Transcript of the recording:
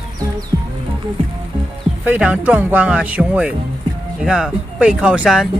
非常壮观啊，雄伟。你看，背靠山。